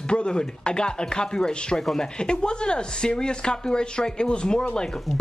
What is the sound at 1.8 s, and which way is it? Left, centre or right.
Speech, centre.